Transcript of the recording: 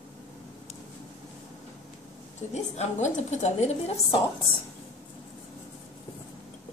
To this, I'm going to put a little bit of salt.